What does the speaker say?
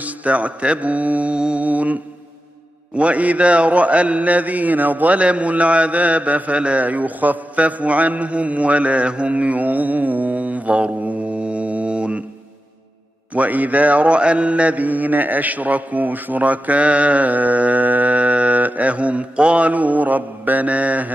يستعتبون. وإذا رأى الذين ظلموا العذاب فلا يخفف عنهم ولا هم ينظرون. وإذا رأى الذين أشركوا شركاءهم قالوا ربنا.